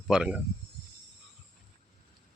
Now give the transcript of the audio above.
பாருங்கள்.